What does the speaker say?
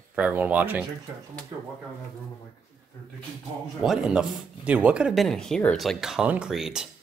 For everyone watching. Someone's gonna walk out of that room with like their dick and balls. What in the dude? What could have been in here? It's like concrete.